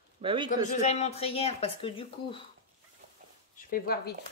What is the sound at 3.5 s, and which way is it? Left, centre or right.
Speech, left.